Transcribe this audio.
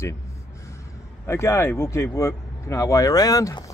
In. Okay, we'll keep working our way around.